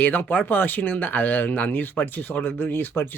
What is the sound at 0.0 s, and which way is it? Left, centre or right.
Speech, left.